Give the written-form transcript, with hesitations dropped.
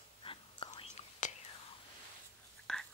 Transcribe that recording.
I'm going to.